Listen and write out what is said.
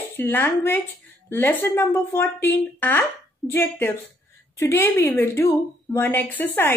Language, lesson number 14, adjectives. Today we will do one exercise.